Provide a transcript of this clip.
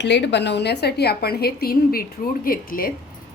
Cutlet बनवण्यासाठी आपण हे 3 बीटरूट घेतलेत.